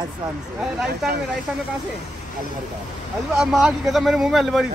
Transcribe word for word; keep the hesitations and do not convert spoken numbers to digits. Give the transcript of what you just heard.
राजस्थान से। राजस्थान में, राजस्थान में कहाँ से? अलवर का। अलवर, माँ की कसम मेरे मुंह में अलवर ही।